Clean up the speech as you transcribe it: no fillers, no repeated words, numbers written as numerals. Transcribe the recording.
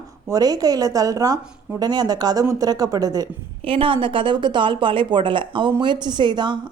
ஒரே கையில் தள்ளுறான். உடனே அந்த கதவும் திறக்கப்படுது. ஏன்னா அந்த கதவுக்கு தாழ்பாலே போடலை. அவன் முயற்சி செய்தான்.